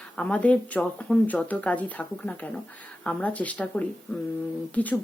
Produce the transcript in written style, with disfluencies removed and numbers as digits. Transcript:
আমাদের যখন যত কাজই থাকুক না কেন, আমরা চেষ্টা করি কিছু।